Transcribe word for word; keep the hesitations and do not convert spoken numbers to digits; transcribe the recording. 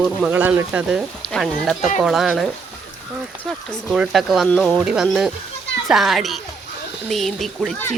ഓർമ്മകളാണ് കേട്ടത്. പണ്ടത്തെ കുളമാണ്. സ്കൂളിട്ടൊക്കെ വന്ന് ഓടി വന്ന് ചാടി നീന്തി കുളിച്ച്.